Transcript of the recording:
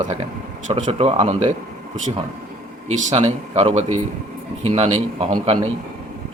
থাকেন, ছোট ছোট আনন্দে খুশি হন, ঈর্ষা নেই, কারো প্রতি ঘৃণা নেই, অহংকার নেই।